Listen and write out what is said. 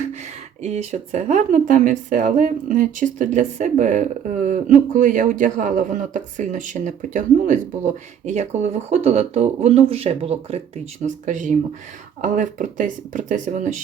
І що це гарно там і все, але чисто для себе, ну, коли я одягала, воно так сильно ще не потягнулось було. І я коли виходила, то воно вже було критично, скажімо. Але в процесі воно